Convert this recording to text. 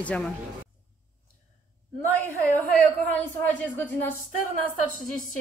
Idziemy. No i hejo, hejo, kochani, słuchajcie, jest godzina 14:30.